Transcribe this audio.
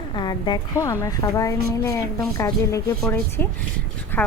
আর দেখো আমরা সবাই মিলে একদম কাজে লেগে পড়েছি।